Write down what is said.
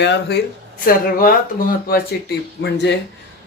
तयार होईल. सर्वात महत्त्वाची टीप म्हणजे.